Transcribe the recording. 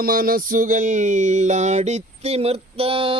മനസ്സുകൾ ആടിത്തിമിർത്ത.